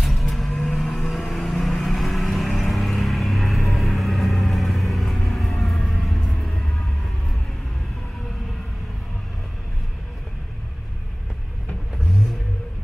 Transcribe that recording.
(no speech)